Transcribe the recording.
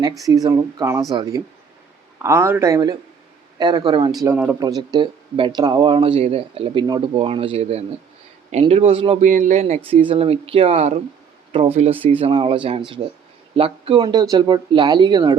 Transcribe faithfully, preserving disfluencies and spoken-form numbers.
Next സീസണിലും കാണാൻ സാധിക്കും. ആ ഒരു ടൈമിൽ ഏറെക്കുറെ മനസ്സിലാവും നമ്മുടെ പ്രൊജക്റ്റ് ബെറ്റർ ആവുകയാണോ ചെയ്തത്, അല്ല പിന്നോട്ട് പോവുകയാണോ ചെയ്തതെന്ന്. എന്റെ ഒരു പേഴ്സണൽ ഒപ്പീനിയനിൽ നെക്സ്റ്റ് സീസണിൽ മിക്കവാറും ട്രോഫിലെസ് സീസൺ ആവാനുള്ള ചാൻസ് ഉണ്ട്. ലക്ക് കൊണ്ട് ചിലപ്പോൾ ലാലിഗ നേടും.